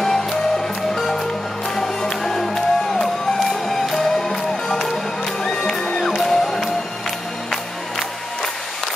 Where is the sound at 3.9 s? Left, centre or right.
Centre.